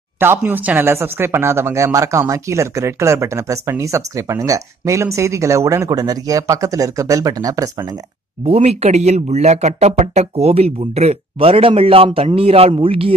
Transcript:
Top news சேனலை subscribe பண்ணாதவங்க மறக்காம கீழ இருக்க ரெட் கலர் பட்டனை பிரஸ் பண்ணி சப்ஸ்கிரைப் பண்ணுங்க. மேலும் செய்திகளை உடனுக்குடன் அறிய பக்கத்துல இருக்க பெல் பட்டனை பிரஸ் பண்ணுங்க. பூமிக்கடியில் உள்ள கட்டப்பட்ட கோவில் ஒன்று வருடமெல்லாம் தண்ணீரால் மூழ்கி.